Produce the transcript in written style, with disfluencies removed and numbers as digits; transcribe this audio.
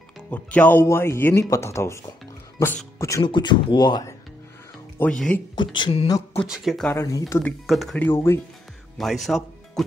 और क्या हुआ है ये नहीं पता था उसको, बस कुछ न कुछ हुआ है। और यही कुछ न कुछ के कारण ही तो दिक्कत खड़ी हो गई भाई साहब। कुछ।